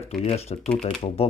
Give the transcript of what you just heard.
Tu jeszcze tutaj po boku.